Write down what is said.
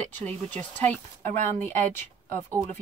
Literally would just tape around the edge of all of